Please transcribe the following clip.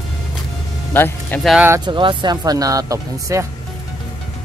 Đây, em sẽ cho các bác xem phần tổng thành xe.